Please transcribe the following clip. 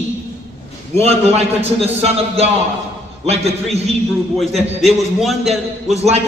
One like unto the Son of God, like the three Hebrew boys, that there was one that was like